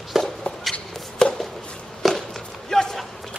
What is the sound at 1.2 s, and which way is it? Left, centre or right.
Chop, centre.